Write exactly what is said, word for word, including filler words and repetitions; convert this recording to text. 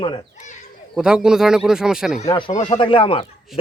মানে কোথাও কোনো ধরনের কোনো সমস্যা নেই? না, সমস্যা থাকলে আমার।